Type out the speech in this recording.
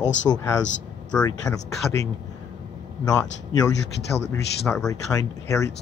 Also has very kind of cutting, not, you know, you can tell that maybe she's not very kind. Harriet's